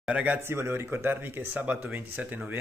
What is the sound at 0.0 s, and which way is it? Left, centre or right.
Speech, centre.